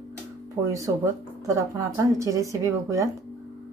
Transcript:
पोळीसोबत. तर आपण आता याची रेसिपी बघूयात.